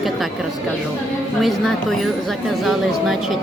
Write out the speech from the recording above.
Так розкажу. Ми з Натою заказали, значить,